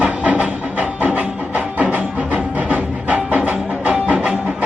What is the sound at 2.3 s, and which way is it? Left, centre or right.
Music, right.